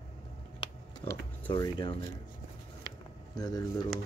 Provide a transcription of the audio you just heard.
Oh, it's already down there. Another little.